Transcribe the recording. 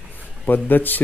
पद्धतशीर.